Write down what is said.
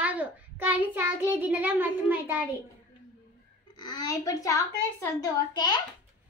కాదు, కానీ చాక్లెట్ తినడం అర్థమవుతుంది. ఇప్పుడు చాక్లెట్స్ వద్దు, ఓకే?